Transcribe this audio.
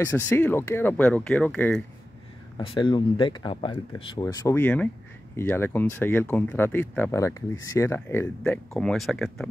Dice, sí, lo quiero, pero quiero que hacerle un deck aparte. Eso viene y ya le conseguí el contratista para que le hiciera el deck como esa que estás.